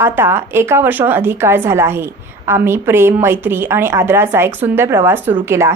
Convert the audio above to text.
आता एका वर्षाहून अधिक काळ झाला आहे. आम्ही प्रेम, मैत्री आणि आदराचा एक सुंदर प्रवास सुरू केला.